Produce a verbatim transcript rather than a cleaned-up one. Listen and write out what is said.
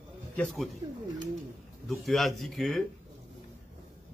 Pyès kote. Doktè a di ke.